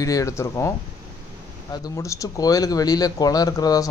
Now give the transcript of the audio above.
Video எடுத்திருக்கோம். அது முடிச்சுட்டு கோயிலுக்கு வெளியில் குளம் இருக்கிறதா.